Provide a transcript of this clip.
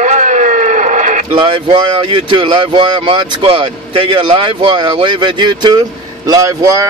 Live wire, you two, live wire, Mod Squad. Take your live wire, wave at you two, live wire.